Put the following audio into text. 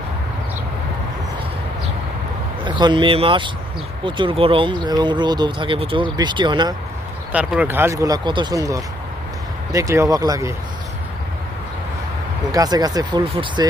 এখন মে মাস, প্রচুর গরম এবং রোদও থাকে প্রচুর, বৃষ্টি হয় না। তারপরে ঘাসগুলা কত সুন্দর, দেখলে অবাক লাগে। গাছে গাছে ফুল ফুটছে।